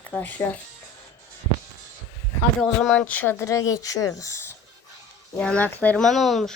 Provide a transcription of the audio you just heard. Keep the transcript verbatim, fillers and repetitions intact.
Arkadaşlar. Hadi o zaman çadıra geçiyoruz. Yanaklarıma ne olmuş?